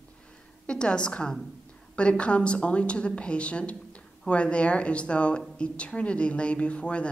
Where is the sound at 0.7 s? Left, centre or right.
Centre.